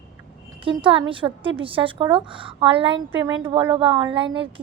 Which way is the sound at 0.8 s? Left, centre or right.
Right.